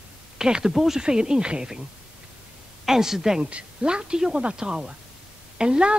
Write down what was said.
Krijgt de boze fee een ingeving. En ze denkt, laat die jongen maar trouwen. En laat